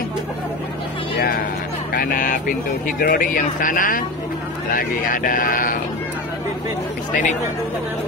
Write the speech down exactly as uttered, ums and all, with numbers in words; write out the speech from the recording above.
Ya, karena pintu hidrolik yang sana lagi ada mistenik.